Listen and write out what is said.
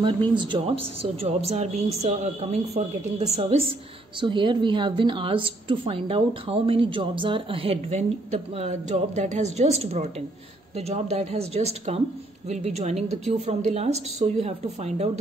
Means jobs. So jobs are being coming for getting the service. So here we have been asked to find out how many jobs are ahead when the job that has just brought in, the job that has just come will be joining the queue from the last. So you have to find out.